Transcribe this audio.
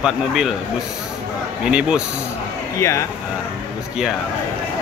Empat mobil bus, minibus. Iya. Nah, bus Kia.